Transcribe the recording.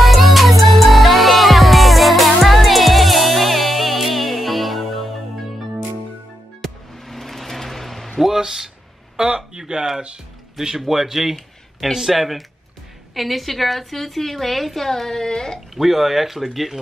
What's up, you guys? This your boy G and Seven. And this your girl Tutu. What's up? We are actually getting